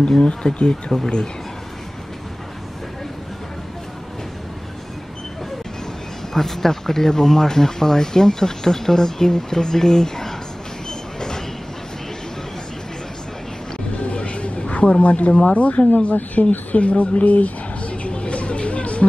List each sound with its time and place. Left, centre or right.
0.2 s speech: left
6.3 s speech: centre
11.1 s vehicle: left
14.0 s a sound: left
15.0 s speech: left
16.3 s a sound: left